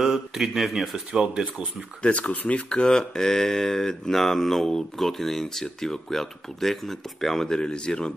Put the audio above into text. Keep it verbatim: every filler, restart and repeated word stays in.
Тридневния фестивал Детска усмивка. Детска усмивка е една много готина инициатива, която подехме. Успяваме да реализираме.